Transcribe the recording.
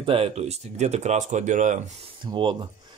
То есть где-то краску отдираю. Вот.